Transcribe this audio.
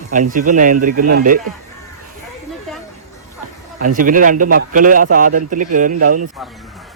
അൻഷിഫ് നിയന്ത്രിക്കുന്നുണ്ട്. അൻഷിഫിന്റെ രണ്ട് മക്കള് ആ സാധനത്തിൽ കേറുണ്ടാവും.